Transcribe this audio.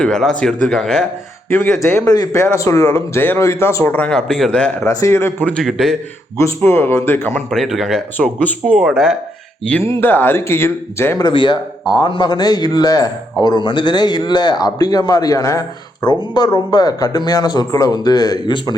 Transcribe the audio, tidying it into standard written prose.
விளாசி எடுத்திருக்காங்க. இவங்க ஜெயம் ரவி பேரை சொல்லாலும் ஜெயம் ரவி தான் சொல்கிறாங்க அப்படிங்கிறத ரசிகர்களே புரிஞ்சுக்கிட்டு குஷ்புவை வந்து கமெண்ட் பண்ணிட்டு இருக்காங்க. ஸோ குஷ்புவோட இந்த அறிக்கையில் ஜெயம் ரவியை ஆண்மகனே இல்லை, அவர் ஒரு மனிதனே இல்லை அப்படிங்கிற மாதிரியான ரொம்ப ரொம்ப கடுமையான சொற்களை வந்து யூஸ் பண்ணி.